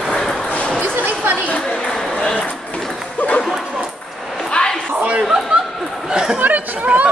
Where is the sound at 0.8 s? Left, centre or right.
Right.